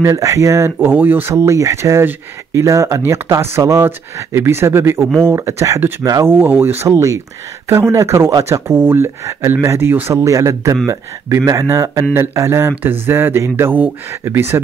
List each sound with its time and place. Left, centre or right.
0.0 s speech: right
1.3 s speech: right
6.9 s a man's voice: right
10.1 s a man's voice: right